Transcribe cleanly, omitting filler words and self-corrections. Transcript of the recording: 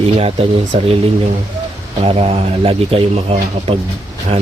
Ingatan yung sarili nyo para lagi kayo makakapag.